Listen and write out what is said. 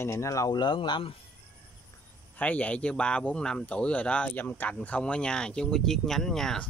Này nó lâu lớn lắm. Thấy vậy chứ 3-4 năm tuổi rồi đó, dâm cành không á nha, chứ không có chiết nhánh nha.